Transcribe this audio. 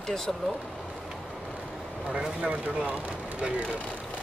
ഉള്ളൂ. അവിടെ കിലോമീറ്ററുകളാണ് വീട്.